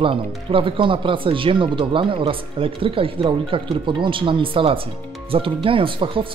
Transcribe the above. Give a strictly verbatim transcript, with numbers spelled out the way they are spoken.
Która wykona prace ziemno-budowlane oraz elektryka i hydraulika, który podłączy nam instalację. Zatrudniając fachowców